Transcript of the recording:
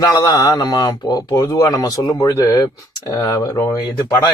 அதனாலதான் நம்ம பொதுவா நம்ம சொல்லும் பொழுது இது படம்.